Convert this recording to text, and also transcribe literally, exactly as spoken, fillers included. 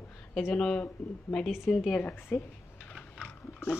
এই জন্য মেডিসিন দিয়ে রাখছি।